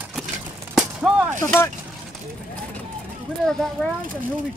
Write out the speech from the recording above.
Time! The winner of that round and who will be